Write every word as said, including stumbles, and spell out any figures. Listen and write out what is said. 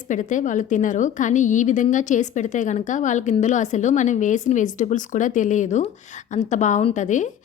పెడితే వాళ్ళు తినరు. కానీ ఈ విధంగా చేసి పెడితే కనుక వాళ్ళకి ఇందులో అసలు మనం వేసిన వెజిటబుల్స్ కూడా తెలియదు, అంత బాగుంటుంది.